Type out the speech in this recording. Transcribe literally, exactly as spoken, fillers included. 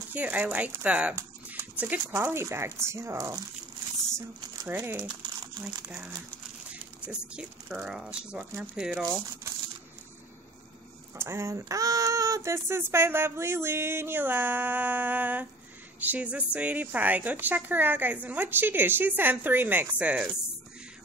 Cute. I like the, it's a good quality bag too. So pretty. I like that. It's this cute girl. She's walking her poodle. And oh, this is by Lovely Lunula. She's a sweetie pie. Go check her out, guys. And what'd she do? She sent three mixes.